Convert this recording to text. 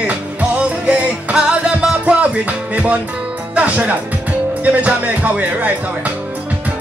Okay, all them a with me bun. Dash it that. Give me Jamaica way right away.